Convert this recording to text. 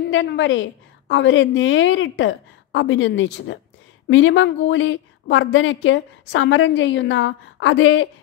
Clinton വരെ അവരെ നേരിട്ട് അഭിനന്ദിച്ചത്. മിനിമം കൂലി വർധനയ്ക്ക് സമരം ചെയ്യുന്ന അതേ.